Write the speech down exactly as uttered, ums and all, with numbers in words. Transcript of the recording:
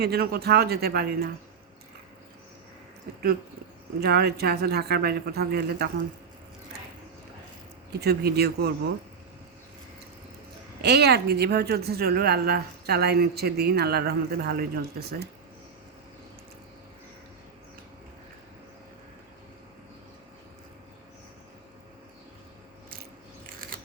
এর জন্য কোথাও যেতে পারি না। একটু যাওয়ার ইচ্ছা আছে ঢাকার বাইরে কোথাও গেলে তখন কিছু ভিডিও করব। এই আর কি, যেভাবে চলছে চলুক, আল্লাহ চালাই নিচ্ছে দিন, আল্লাহর রহমতে ভালোই চলতেছে।